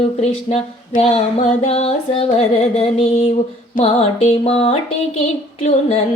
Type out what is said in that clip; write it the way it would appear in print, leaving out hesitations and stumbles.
కృష్ణ రామదాస వరద నీవు మాటి మాటికిట్లు.